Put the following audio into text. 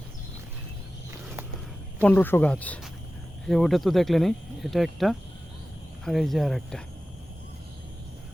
1500 গাছ। এই ওটা তো দেখলেনই, এটা একটা, আর এই যে আর একটা।